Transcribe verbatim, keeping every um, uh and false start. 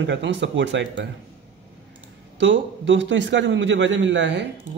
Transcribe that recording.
करता हूँ support site पर। तो दोस्तों इसका जो मुझे वर्जन मिल रहा है।